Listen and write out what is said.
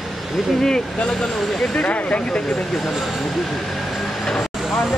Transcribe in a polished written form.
Nidhi ji. चलो चलो हो गया। Thank you thank you thank you.